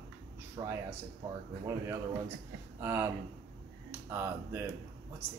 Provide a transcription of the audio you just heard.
Triassic Park or one of the other ones. What's the